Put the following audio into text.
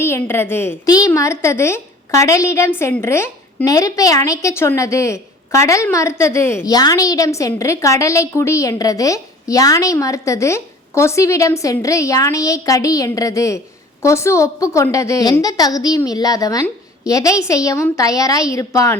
என்றது. தீ மறுத்தது. கடலிடம் சென்று நெருப்பை அணைக்கச் சொன்னது. கடல் மறுத்தது. யானையிடம் சென்று கடலை குடி என்றது. யானை மறுத்தது. கொசுவிடம் சென்று யானையை கடி என்றது. கொசு ஒப்பு கொண்டது. எந்த தகுதியும் இல்லாதவன் எதை செய்யவும் தயாராய் இருப்பான்.